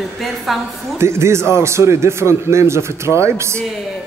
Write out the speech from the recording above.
Perfang Food. These are, sorry, different names of tribes. The